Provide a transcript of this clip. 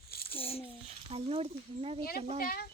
ಅಲ್ಲಿ ನೋಡಿ, ಹೆಣ್ಣಾಗೈತೆ ಎಲ್ಲ.